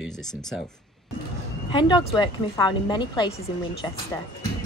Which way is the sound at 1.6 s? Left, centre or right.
Centre.